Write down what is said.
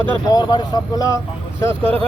আমাদের ঘর বাড়ি সবগুলো শেষ করে।